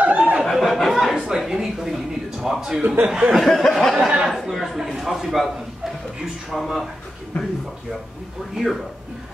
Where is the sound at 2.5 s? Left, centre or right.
Centre.